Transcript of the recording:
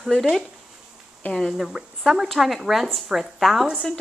Included, and in the summertime it rents for $1,000.